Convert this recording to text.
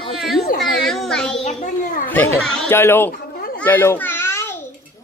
Chơi luôn, chơi luôn.